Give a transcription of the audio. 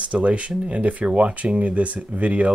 Installation. And if you're watching this video